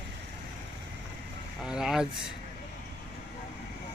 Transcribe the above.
আর আজ।